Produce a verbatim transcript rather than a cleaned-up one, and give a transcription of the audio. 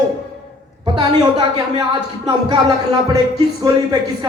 पता नहीं होता कि हमें आज कितना मुकाबला करना पड़े, किस गोली पे किसका।